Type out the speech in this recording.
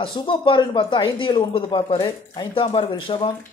சுப பார்வைன்னு பார்த்தா 5, 7, 9 பார்ப்பார். ஐந்தாம் பார்வை ரிஷபம்.